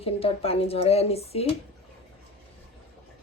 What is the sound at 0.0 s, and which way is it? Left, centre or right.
A woman's voice, centre.